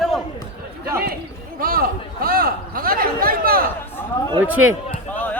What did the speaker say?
야, 가, 가, 강하게 안 가, 임마. 옳지.